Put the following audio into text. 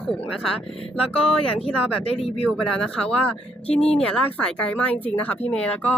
ขงนะคะ แล้วก็อย่างที่เราแบบได้รีวิวไปแล้วนะคะ ว่าที่นี่เนี่ยลากสายไกลมากจริงๆนะคะพี่เมย์แล้วก็